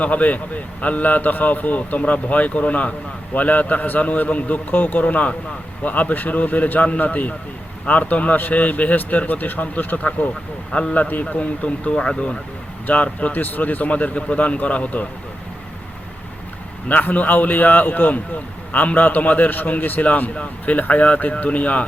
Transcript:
হবে, আল্লা তাখাফু, তোমরা ভয় করো না, ওয়ালা তাহজানু, এবং দুঃখও করো না, ওয়া আবশিরু বিল জান্নাতি, আর তোমরা সেই বেহেশতের প্রতি সন্তুষ্ট থাকো, আল্লাতি কুনতুম তুআদুন, যার প্রতিশ্রুতি তোমাদেরকে প্রদান করা হতো। নাহনু আউলিয়াউকুম, আমরা তোমাদের সঙ্গী ছিলাম, ফিল হায়াতিদ দুনিয়া।